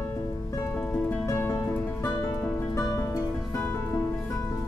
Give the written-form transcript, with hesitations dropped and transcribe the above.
(no speech)